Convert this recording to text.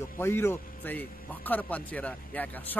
पहिरो चाहिँ भर्खर पन्चेर यहाँका।